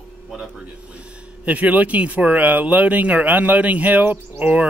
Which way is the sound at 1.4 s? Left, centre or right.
Right.